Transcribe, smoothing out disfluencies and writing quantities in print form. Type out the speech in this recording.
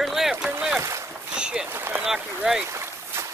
Turn left, turn left. Shit, I'm gonna knock you right.